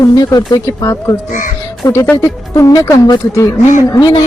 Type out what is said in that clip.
पुण्य करतोय की पाप करतोय. कुठेतरी ते पुण्य कमवत होती. मी नाही.